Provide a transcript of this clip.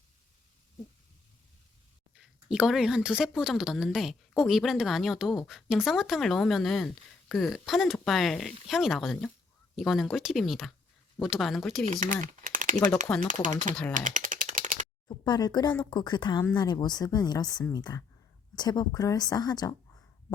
이거를 한 두세 포 정도 넣는데 꼭 이 브랜드가 아니어도 그냥 쌍화탕을 넣으면은 그 파는 족발 향이 나거든요. 이거는 꿀팁입니다. 모두가 아는 꿀팁이지만 이걸 넣고 안 넣고가 엄청 달라요. 족발을 끓여놓고 그 다음날의 모습은 이렇습니다. 제법 그럴싸하죠?